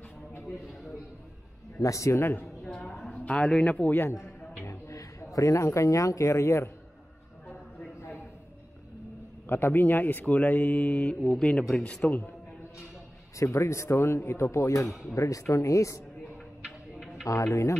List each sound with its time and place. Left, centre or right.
1.8 s speech: left
2.1 s a woman's voice: left
3.0 s a man's voice: centre
4.6 s a man's voice: left
9.5 s speech: left
13.4 s speech: left
14.9 s speech: centre
15.1 s speech: left
17.3 s speech: left